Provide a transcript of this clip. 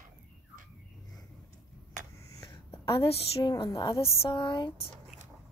The other string on the other side.